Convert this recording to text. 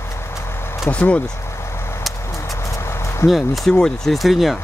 Посмотришь. Не, не сегодня, через 3 дня.